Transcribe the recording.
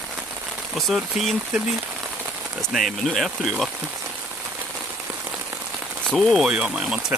Och så fint det blir. Fast nej, men nu äter du ju vattnet. Så gör man, man tvättar.